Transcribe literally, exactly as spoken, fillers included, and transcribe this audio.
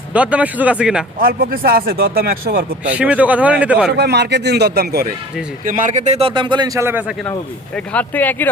দরদামের সুযোগ আছে কিনা? অল্প কিছু আছে, দরদাম একশো বার করতে হবে। সীমিত কথা বলে নিতে পারবে। ভাই মার্কেট দিন দরদাম করে। জি জি। মার্কেটে দরদাম করলে ইনশাল্লাহ বেচা কিনা হবে। এই ঘাট থেকে একই।